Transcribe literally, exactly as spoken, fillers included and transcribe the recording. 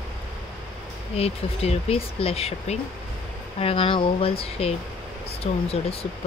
Eight fifty rupees plus shipping. அழகான oval shape ஸ்டோன்ஸோட super.